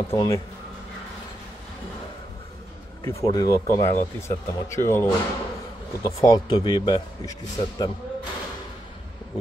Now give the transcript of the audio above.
Kifordított tanálat kiszedtem a cső alól, ott a fal tövébe is kiszedtem.